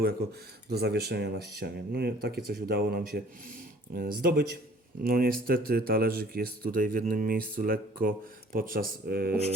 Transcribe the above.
Jako do zawieszenia na ścianie. No nie, takie coś udało nam się zdobyć. No niestety talerzyk jest tutaj w jednym miejscu lekko podczas